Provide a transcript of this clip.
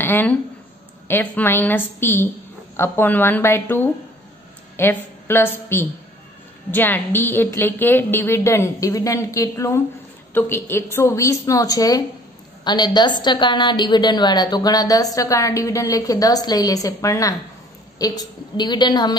N F minus P upon 1 by 2 F plus P, જ્યાં D એટલે કે dividend. Dividend કેટલું? તો કે 120નો છે અને 10 ટકાના ડિવિડન્ડવાળા, તો ઘણા 10 ટકાના ડિવિડન્ડ લેખે 10 લઈ લેશે, પણ ના, એક ડિવિડન્ડ.